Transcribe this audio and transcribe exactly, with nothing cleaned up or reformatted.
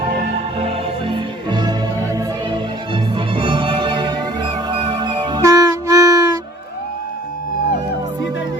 Всі.